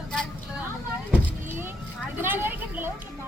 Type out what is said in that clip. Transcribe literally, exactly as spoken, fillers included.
இது நாள் வரைக்கும் இந்த.